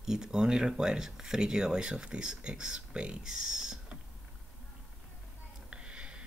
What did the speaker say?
It only requires 3 gigabytes of disk space.